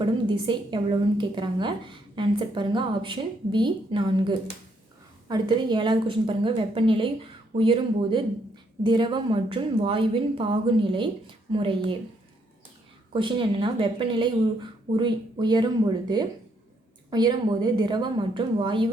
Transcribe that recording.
திசை எவ்வளவுன்னு கேட்குறாங்க. ஆன்சர் பாருங்கள், ஆப்ஷன் பி 4. அடுத்தது ஏழாவது கொஷின் பாருங்கள். வெப்பநிலை உயரும் போது திரவம் மற்றும் வாயுவின் பாகுநிலை முறையே. கொஷின் என்னென்னா, வெப்பநிலை உயரும் போது திரவம் மற்றும் வாயு.